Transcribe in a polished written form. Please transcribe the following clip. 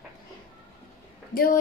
Do.